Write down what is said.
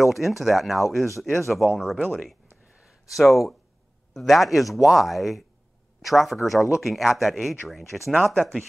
Built into that now is a vulnerability. So that is why traffickers are looking at that age range. It's not that the